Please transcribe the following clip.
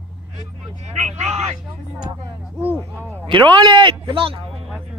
Get on it! Get on it.